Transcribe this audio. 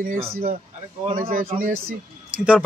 এসেছি বা অনেক জায়গায় শুনে এসেছি। কিন্তু।